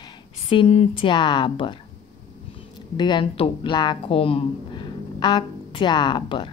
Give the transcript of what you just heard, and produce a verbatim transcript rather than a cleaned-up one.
Сентябрь เดือนตุลาคม Октябрь.